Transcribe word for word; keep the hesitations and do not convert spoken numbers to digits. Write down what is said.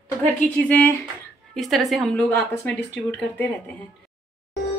तो घर की चीज़ें इस तरह से हम लोग आपस में डिस्ट्रीब्यूट करते रहते हैं।